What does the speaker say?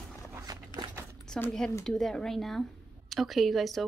So I'm gonna go ahead and do that right now. Okay, you guys, so